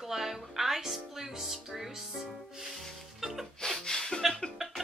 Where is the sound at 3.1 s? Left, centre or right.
Centre.